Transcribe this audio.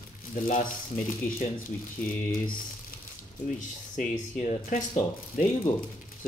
The last medications, which says here Crestor. There you go. So